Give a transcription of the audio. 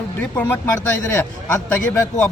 D promote ಮಾಡ್ತಾ ಇದ್ರಿ, ಅದು ತೆಗಿಬೇಕು.